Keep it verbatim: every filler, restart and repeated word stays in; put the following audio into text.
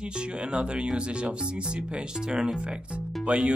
Teach you another usage of C C page turn effect. By